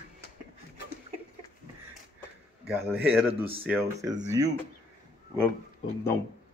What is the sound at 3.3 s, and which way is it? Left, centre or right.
Speech, right.